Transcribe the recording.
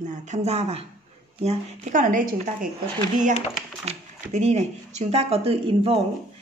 Tham gia vào nhá. Thế còn ở đây chúng ta phải có từ đi á. Từ đi này, chúng ta có từ involve.